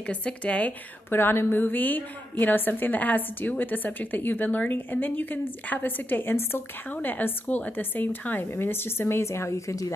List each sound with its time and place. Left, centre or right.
0.0 s speech: centre
1.1 s a woman's voice: left